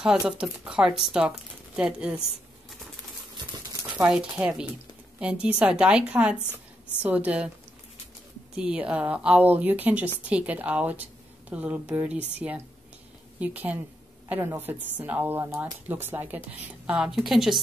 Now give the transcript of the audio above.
Because of the cardstock that is quite heavy. And these are die cuts, so the owl, you can just take it out, the little birdies here. You can, I don't know if it's an owl or not, looks like it. You can just